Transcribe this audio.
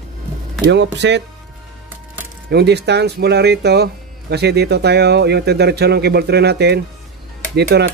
Yung offset, yung distance mula rito, kasi dito tayo, yung diretso ng cable tray natin, dito natin.